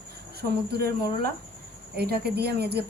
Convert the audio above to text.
সমুদ্রের মোরলা, এইটাকে দিয়ে আমি আজকে।